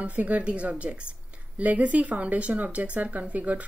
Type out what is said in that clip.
Configure these objects. Legacy Foundation objects are configured.